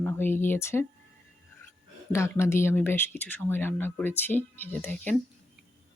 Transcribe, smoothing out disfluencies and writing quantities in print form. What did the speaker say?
হয়ে গিয়েছে। ঢাকনা দিয়ে আমি বেশ কিছু সময় রান্না করেছি। এই যে দেখেন।